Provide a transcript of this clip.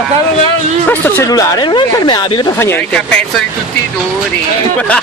Questo cellulare non è impermeabile, però fa niente. I capezzoli tutti duri.